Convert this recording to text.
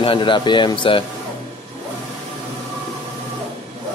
RPM, so.